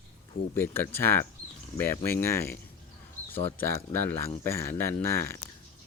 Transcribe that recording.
ผูกเบ็ดกระชากแบบง่ายๆ สอดจากด้านหลังไปหาด้านหน้า